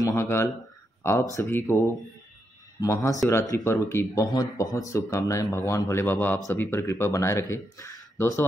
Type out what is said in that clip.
महाकाल। आप सभी को महाशिवरात्रि पर्व की बहुत बहुत शुभकामनाएं। भगवान भोले बाबा आप सभी पर कृपा बनाए रखे। दोस्तों।